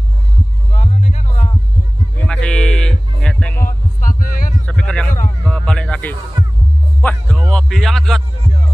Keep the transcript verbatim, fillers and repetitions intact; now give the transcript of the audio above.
Ini masih ngeteng speaker yang kebalik tadi. Wah, dawa banget, God.